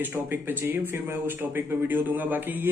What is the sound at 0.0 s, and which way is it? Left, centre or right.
Speech, right.